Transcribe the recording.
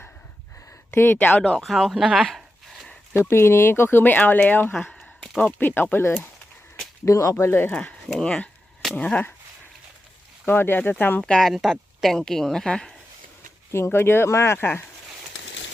ที่จะเอาดอกเขานะคะ คือปีนี้ก็คือไม่เอาแล้วค่ะ ก็ปิดออกไปเลย ดึงออกไปเลยค่ะ อย่างเงี้ยอย่างเงี้ยค่ะ ก็เดี๋ยวจะทำการตัดแต่งกิ่งนะคะ กิ่งก็เยอะมากค่ะ